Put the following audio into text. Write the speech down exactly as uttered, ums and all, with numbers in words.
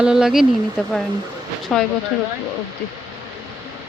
লাগে নিয়ে নিতে পারেন, ছয় বছর অবধি।